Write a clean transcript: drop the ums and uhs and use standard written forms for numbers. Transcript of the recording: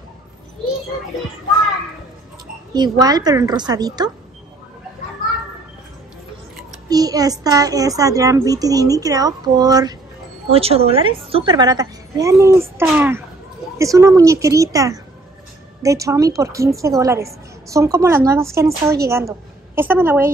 Igual, pero en rosadito. Y esta es Adrian Vittadini, creo, por $8. Súper barata. Vean esta. Es una muñequerita de Tommy por $15. Son como las nuevas que han estado llegando. Esta me la voy a